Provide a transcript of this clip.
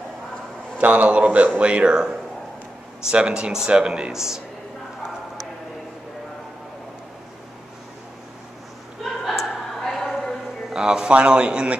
Done a little bit later, 1770s. Finally, in the